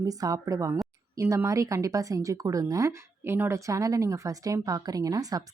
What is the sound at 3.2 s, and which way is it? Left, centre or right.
Speech, right.